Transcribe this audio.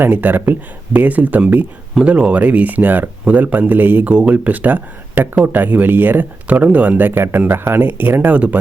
அணி தரப்பில் பேசில் தம்பி முதல் ஓவரை வீசினார். முதல் பந்திலேயே கோகுல் பிஸ்டா டக் அவுட் ஆகி வெளியேற தொடர்ந்து வந்த கேப்டன் ரஹானே இரண்டாவது